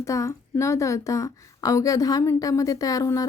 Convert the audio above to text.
न दळता अवघ्या 10 मिनिटांमध्ये तयार होणार.